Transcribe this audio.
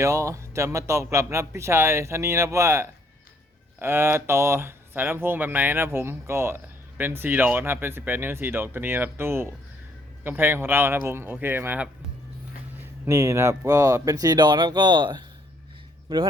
ดี๋ยวจะมาตอบกลับนะครับพี่ชายท่านนี้นะครับว่า ต่อสายลำโพงแบบไหนนะครับผมก็เป็น4ดอกนะครับเป็น18นิ้ว4ดอกตัวนี้นะครับตู้ กำแพงของเรานะครับผมโอเคมาครับ นี่นะครับก็เป็น4ดอกนะครับก็ ไม่รู้